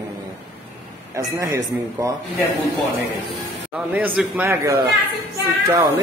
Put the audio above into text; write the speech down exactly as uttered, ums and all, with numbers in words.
Ez nehéz munka. Minden munka nehéz. Na, nézzük meg! Ciao.